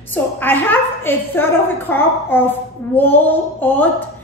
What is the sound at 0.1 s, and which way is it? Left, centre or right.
A woman's voice, centre.